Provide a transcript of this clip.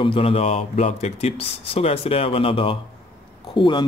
Welcome to another Blog Tech Tips. So guys, today I have another cool and